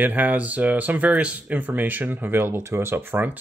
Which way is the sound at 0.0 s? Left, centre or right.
Right.